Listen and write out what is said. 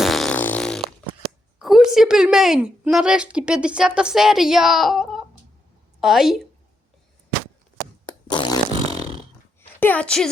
Гусі пельмень! Нарешті 50 серія. Ай. 5, 6.